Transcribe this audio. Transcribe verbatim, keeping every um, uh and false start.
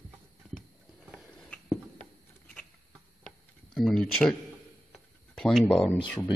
And when you check plane bottoms for being